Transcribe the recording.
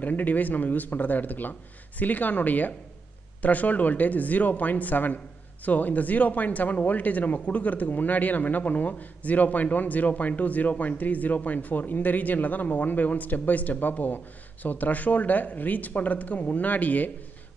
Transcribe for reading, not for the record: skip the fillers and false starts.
ரெண்டு டிவைஸ் நம்ம யூஸ் பண்ணுறதா எடுத்துக்கலாம். சிலிக்கானுடைய threshold voltage 0.7. So இந்த 0.7 வோல்டேஜ் நம்ம கொடுக்கறதுக்கு முன்னாடியே நம்ம என்ன பண்ணுவோம், 0.1, 0.2, 0.3, 0.4 இந்த ரீஜனில் தான் நம்ம one by one step by ஸ்டெப்பாக போவோம். ஸோ த்ரெஷோல்டை ரீச் பண்ணுறதுக்கு முன்னாடியே.